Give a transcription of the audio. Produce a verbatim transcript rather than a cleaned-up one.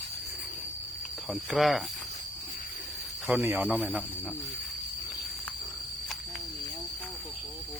ถอนกล้า ข้าวเหนียวเนาะแม่เนาะนี่เนาะ ข้าวเหนียวข้าวโกโก้หก